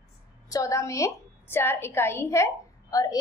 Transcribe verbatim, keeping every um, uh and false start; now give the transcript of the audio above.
चौदह में चार इकाई है और।